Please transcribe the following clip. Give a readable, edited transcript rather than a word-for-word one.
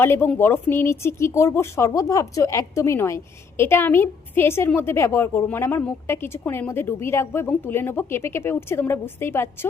এবং বরফ নিয়ে নিচ্ছি। কি করব, শরবত ভাবছো? একদমই নয়, এটা আমি ফেসের মধ্যে ব্যবহার করবো, মানে আমার মুখটা কিছুক্ষণের মধ্যে ডুবিয়ে রাখবো এবং তুলে নেবো। কেঁপে কেঁপে উঠছে, তোমরা বুঝতেই পারছো।